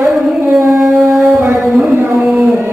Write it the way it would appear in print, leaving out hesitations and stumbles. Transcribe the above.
Bạch nhau.